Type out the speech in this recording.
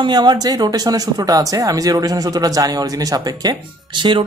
আমি আমার যে রোটেশনের সূত্রটা আছে, আমি যে রোটেশনের সূত্রটা জানি অরিজিনের সাপেক্ষে, সেই।